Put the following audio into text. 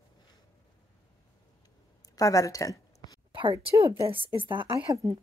5 out of 10. Part 2 of this is that I have